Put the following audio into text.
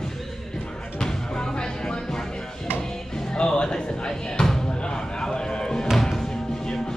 Probably do one more 15 game and then Oh, I thought you said iPad.